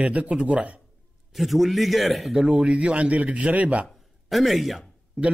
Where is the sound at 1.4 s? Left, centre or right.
Centre.